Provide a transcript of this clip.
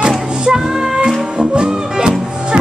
Shine.